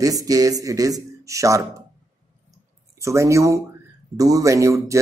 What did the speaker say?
This case it is sharp. So when you